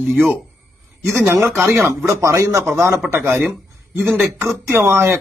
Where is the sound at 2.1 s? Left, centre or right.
Right.